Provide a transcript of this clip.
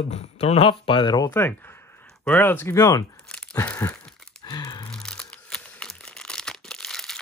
thrown off by that whole thing. All right, let's keep going.